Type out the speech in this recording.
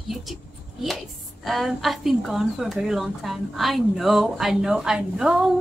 YouTube. Yes, I've been gone for a very long time. I know, I know, I know.